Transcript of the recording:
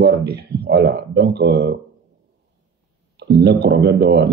De voilà. Donc ne kɔrɔkɛ dɔ.